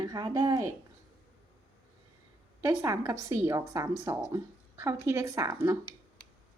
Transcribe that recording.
นะคะได้3กับ4ออก3 2เข้าที่เลข3เนาะ